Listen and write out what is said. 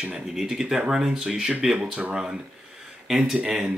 That you need to get that running. So you should be able to run end-to-end.